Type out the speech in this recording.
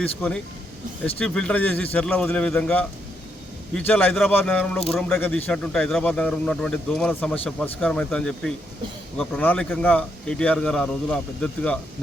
తీసుకొని ST filter చేసి చెర్ల వదిలే విధంగా ఫ్యూచర్ హైదరాబాద్ నగరంలో గుర్రండెక్క తీసినట్టుంటే హైదరాబాద్ నగరంలో ఉన్నటువంటి దోమల సమస్య పరిష్కారం అవుతుందని చెప్పి ఒక ప్రణాళికంగా కేటీఆర్ గారు ఆ రోజున పెద్ద ఎత్తుగా.